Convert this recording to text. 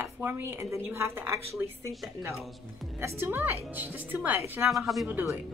For me, and then you have to actually think that, no, that's too much, just too much, and I don't know how people do it.